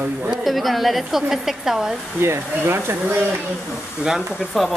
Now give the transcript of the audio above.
So we're gonna let it cook for 6 hours. Yeah, we're gonna check. We're gonna cook it for about